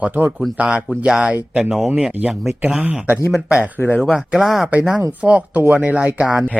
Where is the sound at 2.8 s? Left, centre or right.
Right.